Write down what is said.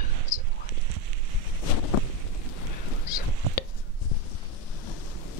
Rose water. Rose water.